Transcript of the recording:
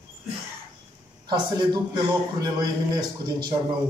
Ca să le duc pe locurile lui Eminescu din Cernăuți.